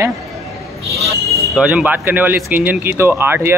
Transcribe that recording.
तो आज हम बात करने वाले इसके इंजन की, तो 8000।